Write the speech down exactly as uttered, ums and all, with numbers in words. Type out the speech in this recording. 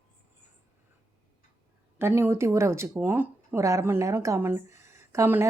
தண்ணி ஊற்றி ஊற வச்சுக்குவோம். ஒரு அரை மணி நேரம், கால் மணி கால் மணி நேரம்.